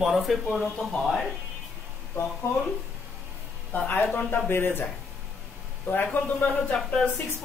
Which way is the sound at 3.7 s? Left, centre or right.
Left.